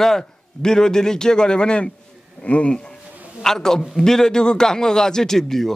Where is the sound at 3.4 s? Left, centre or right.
Centre.